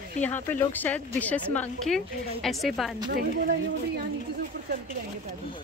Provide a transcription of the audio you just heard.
यहाँ पे लोग शायद विशेष मांग के ऐसे बांधते हैं। यहाँ नीचे से ऊपर चल के जाएंगे।